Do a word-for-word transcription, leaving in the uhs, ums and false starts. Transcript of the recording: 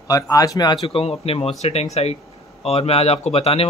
और आज मैं आ चुका हूँ अपने monster tank site और मैं आज आपको बताने।